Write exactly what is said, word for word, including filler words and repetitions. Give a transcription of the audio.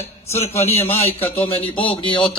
crkva nije majka, tome ni Bog nije otac.